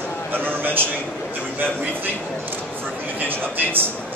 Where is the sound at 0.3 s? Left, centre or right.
Right.